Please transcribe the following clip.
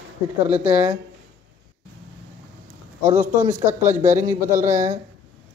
Fit कर लेते हैं। और दोस्तों हम इसका क्लच बेयरिंग भी बदल रहे हैं।